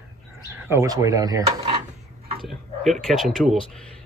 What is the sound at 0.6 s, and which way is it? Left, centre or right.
Speech, centre.